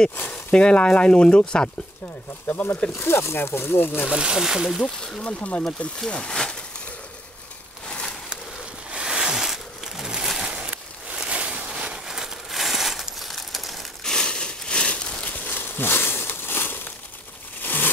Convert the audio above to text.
นี่ไงลายนูนรูปสัตว์ ใช่ครับแต่ว่ามันเป็นเคลือบไงผมงงไงมันคนละยุคมันทำไมมันเป็นเคลือบ